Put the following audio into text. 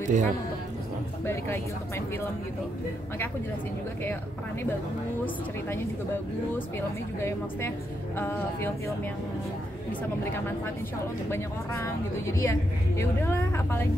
Itu kan untuk balik lagi untuk main film gitu. Makanya aku jelasin juga kayak perannya bagus, ceritanya juga bagus, filmnya juga ya maksudnya film-film yang bisa memberikan manfaat insya Allah untuk banyak orang gitu. Jadi ya udahlah, apalagi.